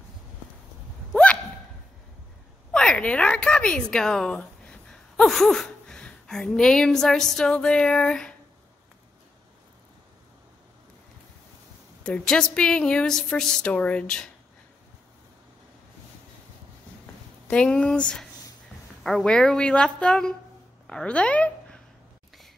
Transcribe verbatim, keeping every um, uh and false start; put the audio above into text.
What? Where did our cubbies go? Oh, whew. Our names are still there. They're just being used for storage. Things are where we left them. Are they?